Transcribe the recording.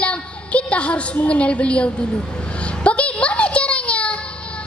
Kita harus mengenal beliau dulu. Bagaimana caranya?